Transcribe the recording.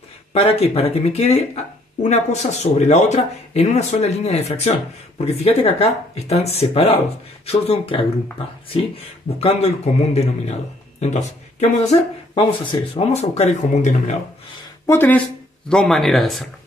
¿Para qué? Para que me quede una cosa sobre la otra en una sola línea de fracción. Porque fíjate que acá están separados. Yo los tengo que agrupar, ¿sí? Buscando el común denominador. Entonces, ¿qué vamos a hacer? Vamos a hacer eso. Vamos a buscar el común denominador. Vos tenés dos maneras de hacerlo.